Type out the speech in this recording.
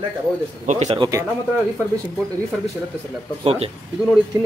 Lac above ಇದೆ sir. Okay sir, okay. ನಮ್ಮ ಹತ್ರ refurbish, import refurbish ಇರುತ್ತೆ ಸರ್ ಲ್ಯಾಪ್ಟಾಪ್. ಇದು ನೋಡಿ, ಥಿನ್.